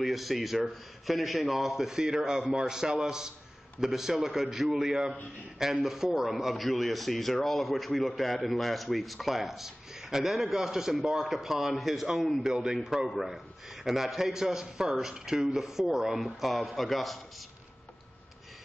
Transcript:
Julius Caesar, finishing off the Theater of Marcellus, the Basilica Julia, and the Forum of Julius Caesar, all of which we looked at in last week's class. And then Augustus embarked upon his own building program. And that takes us first to the Forum of Augustus.